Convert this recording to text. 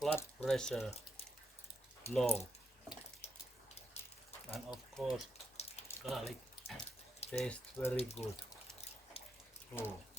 Blood pressure low. And of course, garlic tastes very good. Oh.